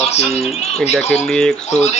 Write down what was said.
बाकी इंडिया खेल ली 100।